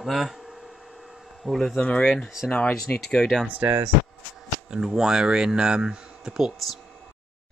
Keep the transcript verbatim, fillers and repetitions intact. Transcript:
There, all of them are in, so now I just need to go downstairs and wire in um, the ports.